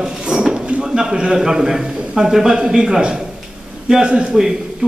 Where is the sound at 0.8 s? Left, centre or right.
Centre.